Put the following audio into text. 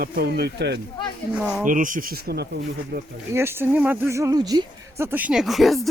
Na pełny ten. No. Ruszy wszystko na pełnych obrotach. Jeszcze nie ma dużo ludzi, za to śniegu jest.